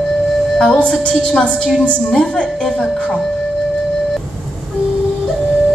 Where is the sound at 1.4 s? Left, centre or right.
Left.